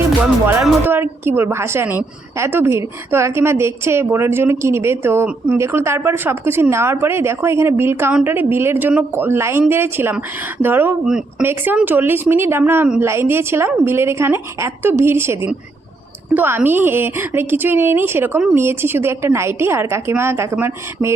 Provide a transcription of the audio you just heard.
বলার মতো আর কি বলবো, ভাষা নেই, এত ভিড়। তো কাকিমা দেখছে বোনের জন্য কী নিবে, তো দেখলো। তারপর সব কিছু নেওয়ার পরে দেখো এখানে বিল কাউন্টারে বিলের জন্য লাইন দিয়েছিলাম, ধরো ম্যাক্সিমাম 40 মিনিট আমরা লাইন দিয়েছিলাম বিলের এখানে, এত ভিড় সেদিন। তো আমি মানে কিছুই নিইনি সেরকম, নিয়েছি শুধু একটা নাইটি আর কাকিমার মেয়ের।